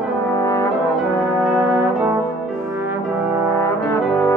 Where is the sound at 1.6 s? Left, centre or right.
Right.